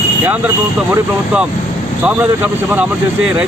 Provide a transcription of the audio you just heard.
కేంద్ర ప్రభుత్వం, మోడీ ప్రభుత్వం స్వామినాథన్ కమిటీ సిఫారసు అమలు చేసి.